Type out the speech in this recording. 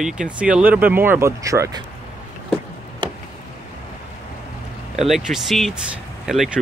You can see a little bit more about the truck. Electric seats, electric